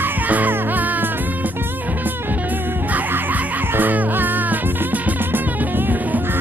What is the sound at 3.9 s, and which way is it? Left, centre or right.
Music, right.